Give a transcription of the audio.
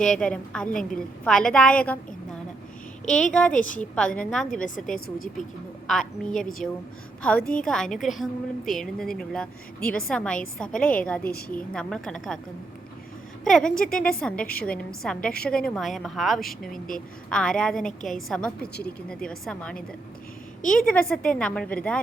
വിജയകരം അല്ലെങ്കിൽ ഫലദായകം എന്നാണ്. ഏകാദശി 11-ാം ദിവസത്തെ സൂചിപ്പിക്കുന്നു. ആത്മീയ വിജയവും ഭൗതിക അനുഗ്രഹങ്ങളും തേടുന്നതിനുള്ള ദിവസമായി സഫല ഏകാദശിയെ നമ്മൾ കണക്കാക്കുന്നു. പ്രപഞ്ചത്തിന്റെ സംരക്ഷകനും സംരക്ഷകനുമായ മഹാവിഷ്ണുവിന്റെ ആരാധനയ്ക്കായി സമർപ്പിച്ചിരിക്കുന്ന ദിവസമാണിത്. ഈ ദിവസത്തെ നമ്മൾ വൃഥാ.